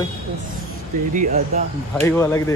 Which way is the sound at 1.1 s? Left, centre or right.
Right.